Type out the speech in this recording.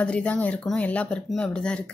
மாதிரி தாங்க இருக்கணும். எல்லா பருப்புமே அப்படி தான் இருக்குது.